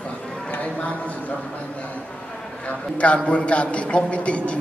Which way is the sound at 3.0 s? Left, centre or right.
Left.